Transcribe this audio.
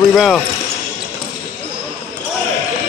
Rebound.